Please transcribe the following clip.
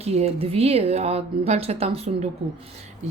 Дві, а далі там в сундуку.